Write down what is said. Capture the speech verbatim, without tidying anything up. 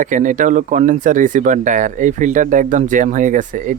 দেখেন, এটা হলো কন্ডেন্সার রিসিভার ডায়ার। এই ফিল্টারটা একদম জ্যাম হয়ে গেছে।